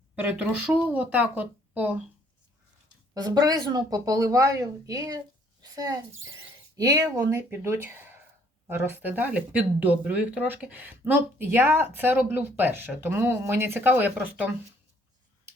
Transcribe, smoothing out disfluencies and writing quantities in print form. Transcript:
Притрушу отак от збризну, пополиваю і все. І вони підуть рости далі, піддобрю їх трошки. Ну, я це роблю вперше, тому мені цікаво, я просто.